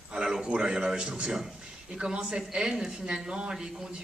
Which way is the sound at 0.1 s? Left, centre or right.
Centre.